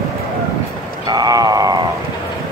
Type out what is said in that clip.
Ah.